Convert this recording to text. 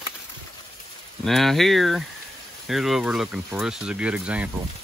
Now here's what we're looking for. This is a good example.